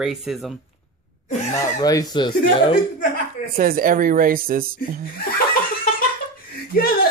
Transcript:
Racism. I'm not racist, yo. Says every racist. Yeah,